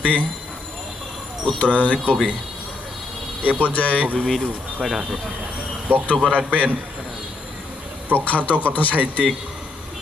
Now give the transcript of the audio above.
উত্তরাধিকারী কবি। এ পর্যায়ে কবি মিরু কয়টা আছে? বক্তব্য রাখবেন প্রখ্যাত কথা সাহিত্যিক।